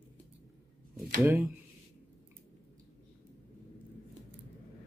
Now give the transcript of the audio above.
Ok.